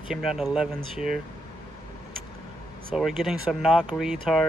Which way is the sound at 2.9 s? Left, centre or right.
Centre.